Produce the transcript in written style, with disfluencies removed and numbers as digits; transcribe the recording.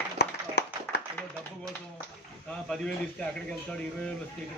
ఏదో డబ్బు కోసం 10,000 ఇస్తే అక్కడికి వెళ్తాడు, 20,000 వస్తే ఇక్కడ.